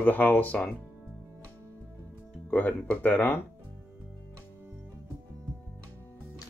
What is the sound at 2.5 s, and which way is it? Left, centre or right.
Speech, left.